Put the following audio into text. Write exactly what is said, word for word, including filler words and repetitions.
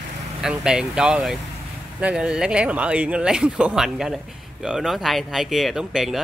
Ăn tiền cho rồi nó lén lén là mở yên, nó lén của hoành ra này, rồi nói thay thay kia rồi tốn tiền nữa.